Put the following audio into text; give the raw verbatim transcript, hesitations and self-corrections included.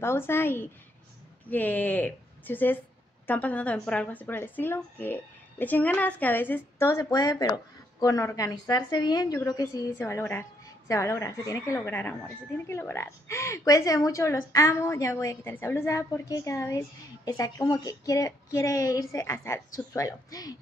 Pausa y que si ustedes están pasando también por algo así por el estilo, que le echen ganas, que a veces todo se puede, pero con organizarse bien, yo creo que sí se va a lograr. Se va a lograr, se tiene que lograr, amores, se tiene que lograr. Cuídense mucho, los amo. Ya voy a quitar esa blusa porque cada vez está como que quiere, quiere irse hasta el subsuelo.